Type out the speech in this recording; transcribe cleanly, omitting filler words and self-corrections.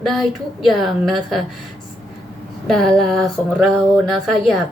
ได้ทุกอย่างนะคะ ดาราของเรานะคะ อยาก